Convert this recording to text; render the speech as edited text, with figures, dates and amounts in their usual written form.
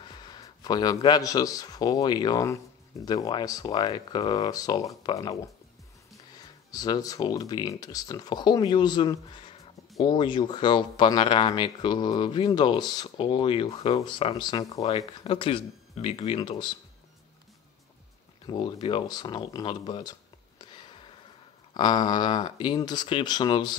for your gadgets, for your device like solar panel. That would be interesting for home using, or you have panoramic windows, or you have something like at least big windows. Would be also not bad. In description of